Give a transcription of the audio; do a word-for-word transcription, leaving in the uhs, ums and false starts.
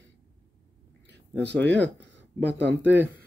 Eso ya, bastante.